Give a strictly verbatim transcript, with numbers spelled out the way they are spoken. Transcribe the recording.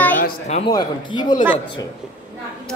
থামো এখন, কি বলে যাচ্ছ?